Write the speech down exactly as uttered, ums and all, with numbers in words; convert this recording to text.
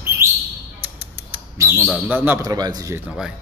Não, não dá, não dá, não dá pra trabalhar desse jeito não, vai.